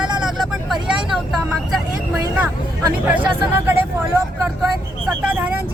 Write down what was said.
लागलं, पण पर्याय नव्हता. मागचा एक महिना आम्ही प्रशासनाकडे फॉलोअप करतोय, सत्ताधाऱ्यांची.